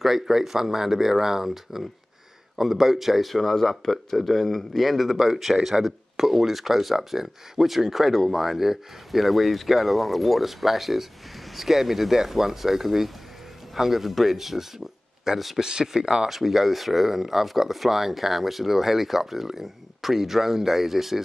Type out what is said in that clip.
Great, great fun man to be around. And on the boat chase, when I was up at doing the end of the boat chase, I had to put all his close-ups in, which are incredible, mind you. You know, where he's going along, the water splashes. Scared me to death once, though, because we hung over the bridge. Had a specific arch we go through, and I've got the flying cam, which is a little helicopter in pre-drone days, this is.